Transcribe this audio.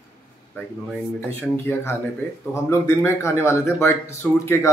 Like उन्होंने invitation किया खाने पे, तो हम लोग दिन में खाने वाले थे, बट सूट के।